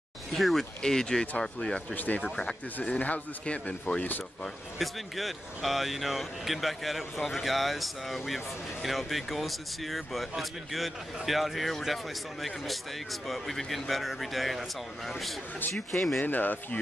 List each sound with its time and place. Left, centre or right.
0.3 s speech: centre
2.0 s speech: left
2.3 s speech: left
4.7 s speech: centre
16.2 s speech: left